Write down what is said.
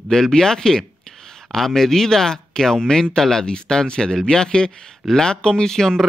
Del viaje. A medida que aumenta la distancia del viaje, la comisión.